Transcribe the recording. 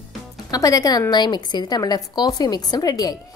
അപ്പോൾ ഇതൊക്കെ നന്നായി മിക്സ് ചെയ്തിട്ട് നമ്മുടെ കോഫി മിക്സും റെഡിയായി.